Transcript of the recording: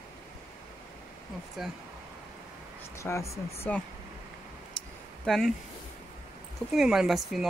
Auf der Straße. So. Dann gucken wir mal, was wir noch.